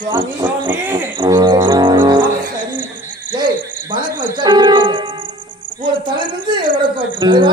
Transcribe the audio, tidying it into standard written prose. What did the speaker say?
சுவாமி. சரி, ஏய், வணக்கம் வச்சா இருப்பாங்க. ஒரு தலைநின்று வணக்கம்.